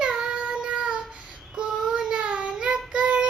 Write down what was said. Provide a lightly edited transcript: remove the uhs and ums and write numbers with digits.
नाना कोणा न कळे.